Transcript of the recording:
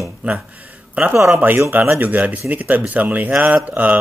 Nah, kenapa lorong payung? Karena juga di sini kita bisa melihat